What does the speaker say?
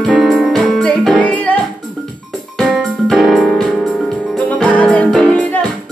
Stay freed up. 'Cause my mind ain't made up.